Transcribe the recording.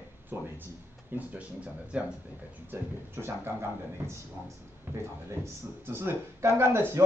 做累积，因此就形成了这样子的一个矩阵元，就像刚刚的那个期望值非常的类似，只是刚刚的期望。